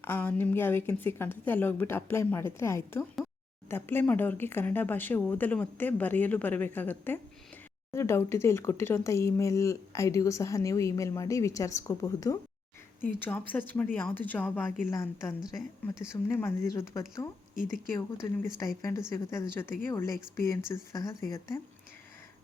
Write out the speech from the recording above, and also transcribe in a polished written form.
ನಿಮಗೆ ಯಾವ ವೇಕೆನ್ಸಿ ಕಾಣ್ತದೆ ಅಲ್ಲಿ ಹೋಗ್ಬಿಟ್ಟು ಅಪ್ಲೈ ಮಾಡಿದರೆ ಆಯಿತು. ಮತ್ತು ಅಪ್ಲೈ ಮಾಡೋರಿಗೆ ಕನ್ನಡ ಭಾಷೆ ಓದಲು ಮತ್ತು ಬರೆಯಲು ಬರಬೇಕಾಗತ್ತೆ. ಡೌಟ್ ಇದೆ, ಇಲ್ಲಿ ಕೊಟ್ಟಿರುವಂಥ ಇಮೇಲ್ ಐಡಿಗೂ ಸಹ ನೀವು ಇಮೇಲ್ ಮಾಡಿ ವಿಚಾರಿಸ್ಕೋಬಹುದು. ನೀವು ಜಾಬ್ ಸರ್ಚ್ ಮಾಡಿ ಯಾವುದು ಜಾಬ್ ಆಗಿಲ್ಲ ಅಂತಂದರೆ ಮತ್ತು ಸುಮ್ಮನೆ ಮನೇಲಿರೋದು ಬದಲು ಇದಕ್ಕೆ ಹೋಗೋದು ನಿಮಗೆ ಸ್ಟೈಫೆಂಡು ಸಿಗುತ್ತೆ, ಅದ್ರ ಜೊತೆಗೆ ಒಳ್ಳೆ ಎಕ್ಸ್ಪೀರಿಯನ್ಸಸ್ ಸಹ ಸಿಗುತ್ತೆ.